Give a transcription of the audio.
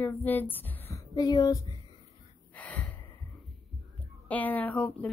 Videos, and I hope the